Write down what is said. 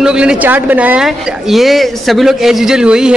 लोगों ने चार्ट बनाया है, ये सभी लोग एज यूजुअल वही है।